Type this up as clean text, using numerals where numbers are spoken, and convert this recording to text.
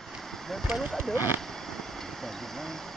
Depan ni tak ada.